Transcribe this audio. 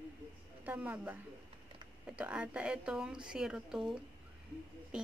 Tama ba? Ito ata, itong 02.